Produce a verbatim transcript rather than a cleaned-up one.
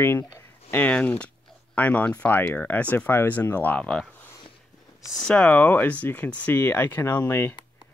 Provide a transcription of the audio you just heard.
And I'm on fire, as if I was in the lava. So, as you can see, I can only